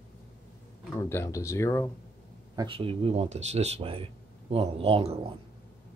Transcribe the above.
We're down to 0. Actually, we want this this way. We want a longer one.